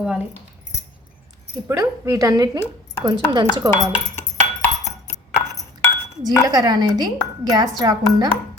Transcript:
ఇప్పుడు వీటన్నిటిని కొంచెం దంచుకోవాలి. జీలకర్ర అనేది గ్యాస్ రాకుండా.